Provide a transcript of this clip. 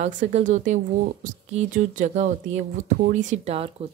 Circles होते हैं वो उसकी जो जगह होती है वो थोड़ी सी डार्क होती है।